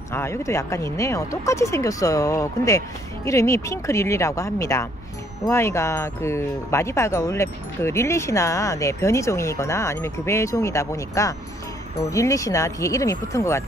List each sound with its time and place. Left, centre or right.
0.1 s speech: centre